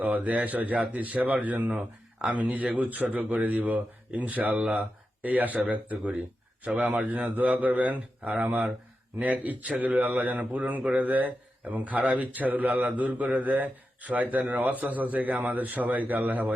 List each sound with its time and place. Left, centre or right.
0.0 s speech: right
1.7 s speech: right
4.6 s speech: right
5.3 s speech: right